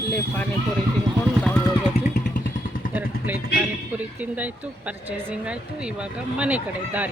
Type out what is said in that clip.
ಇಲ್ಲೇ ಪಾನಿಪುರಿ ತಿನ್ಕೊಂಡು ನಾವು ಹೋಗೋದು. ಎರಡು ಪ್ಲೇಟ್ ಪಾನಿಪುರಿ ತಿಂದಾಯಿತು, ಪರ್ಚೇಸಿಂಗ್ ಆಯಿತು. ಇವಾಗ ಮನೆ ಕಡೆ ದಾರಿ.